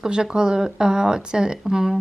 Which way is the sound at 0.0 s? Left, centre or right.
Centre.